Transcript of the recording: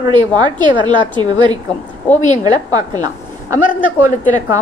அவருடைய வாழ்க்கை வரலாற்றை விவரிக்கும் ஓவியங்களை பார்க்கலாம். அமர்ந்த கோலத்தில்.